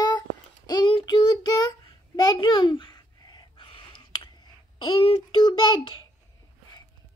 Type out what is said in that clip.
Into the bedroom. Into bed.